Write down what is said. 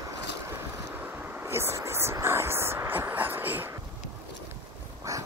Isn't this nice and lovely? Well,